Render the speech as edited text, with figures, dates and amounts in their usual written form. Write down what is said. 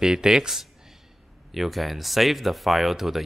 You can save the file to the